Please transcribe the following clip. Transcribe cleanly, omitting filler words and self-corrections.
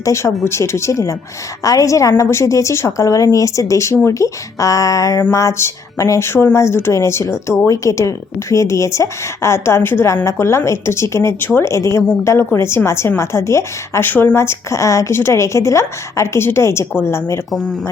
তাই সব গুছিয়ে টুছিয়ে নিলাম। আর এই যে রান্না বসিয়ে দিয়েছি, সকালবেলা নিয়ে এসছে দেশি মুরগি আর মাছ, মানে শোল মাছ দুটো এনেছিল, তো ওই কেটে ধুয়ে দিয়েছে। তো আমি শুধু রান্না করলাম। এর তো চিকেনের ঝোল, এদিকে মুগ ডালও করেছি মাছের মাথা দিয়ে, আর শোল মাছ কিছুটা রেখে দিলাম আর কিছুটা এই যে করলাম এরকম।